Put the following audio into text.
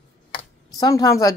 Sometimes I